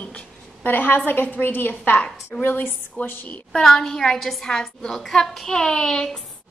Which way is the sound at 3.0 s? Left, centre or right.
Left.